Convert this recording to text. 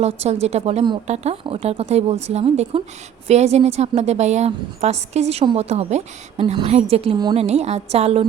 চাল যেটা বলে মোটাটা, ওটার কথাই বলছিলাম আমি। দেখুন পেঁয়াজ এনেছে আপনাদের ভাইয়া 5 কেজি সম্ভবত হবে, মানে আমার একজাক্টলি মনে নেই। আর চালও।